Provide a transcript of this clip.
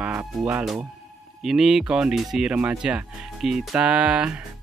Papua loh. Ini kondisi remaja. Kita